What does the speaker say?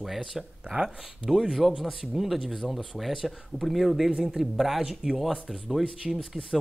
Suécia, tá? Dois jogos na segunda divisão da Suécia. O primeiro deles entre Brage e Osters, dois times que são